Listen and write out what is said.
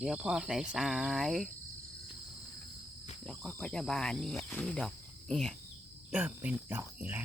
เดี๋ยวพอสายๆ แล้วก็จะบานเนี่ยนี่ดอกเนี่ย เริ่มเป็นดอกอีกแล้ว